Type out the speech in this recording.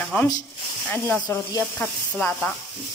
همش عندنا زروديه، بقات السلطة.